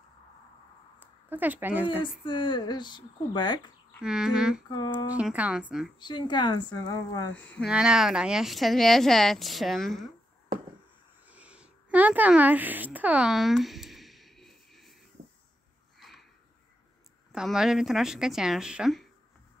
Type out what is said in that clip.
To też pewnie To jest kubek, tylko... Shinkansen. Shinkansen, o właśnie. No dobra, jeszcze dwie rzeczy. No to masz tą. To może być troszkę cięższe.